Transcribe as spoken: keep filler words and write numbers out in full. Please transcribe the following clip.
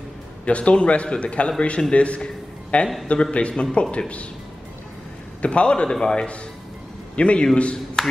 Your stone rest with the calibration disc, and the replacement probe tips. To power the device, you may use three.